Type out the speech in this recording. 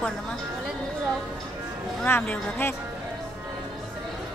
Quần mà. Làm đều được hết.